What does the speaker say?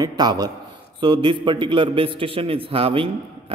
Tower. So this particular base station is having